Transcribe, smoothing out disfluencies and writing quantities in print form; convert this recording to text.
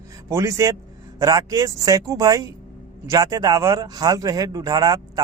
પોલીસે રાકેશ શેકુભાઈ જાતે દાવર, હાલ રહે દુધાળા.